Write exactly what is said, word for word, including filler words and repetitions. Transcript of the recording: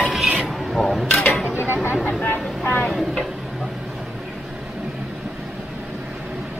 หอม อันนี้นะคะผัดปลาพริกไทย